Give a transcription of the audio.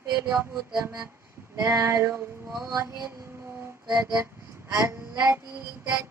في الحطمة نار الله الموقدة التي.